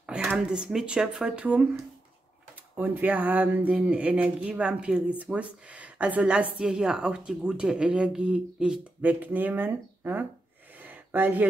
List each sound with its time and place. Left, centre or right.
0.0 s speech: centre
1.3 s speech: centre
2.7 s a woman's voice: right
9.0 s speech: right
10.8 s a sound: right